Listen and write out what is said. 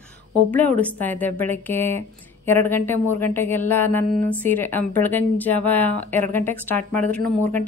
ಒಬ್ಬಳೇ ಉಡಿಸ್ತಾ ಇದ್ದೆ. ಬೆಳಗ್ಗೆ 2 ಗಂಟೆ 3 ಗಂಟೆಗೆಲ್ಲ ನನ್ನ ಸೀರೆ, ಬೆಳಗಿನ ಜಾವ 2 ಗಂಟೆಗೆ ಸ್ಟಾರ್ಟ್ ಮಾಡಿದ್ರು 3 ಗಂಟೆ.